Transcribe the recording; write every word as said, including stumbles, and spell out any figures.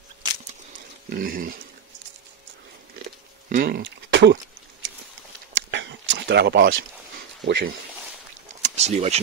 Угу. Фу. Вторая попалась очень сливочная.